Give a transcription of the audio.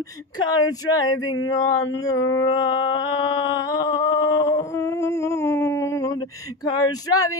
Cars driving on the road. Cars driving.